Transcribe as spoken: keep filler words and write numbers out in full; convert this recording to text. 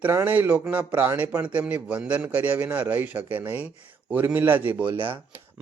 ત્રણેય લોકના પ્રાણી પણ તેમની વંદન કર્યા વિના રહી શકે નહીં. ઉર્મિલાજી બોલ્યા.